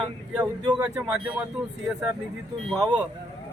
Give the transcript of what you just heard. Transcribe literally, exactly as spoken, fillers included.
या उद्योगाच्या माध्यमातून C S R निधीतून व्हावं.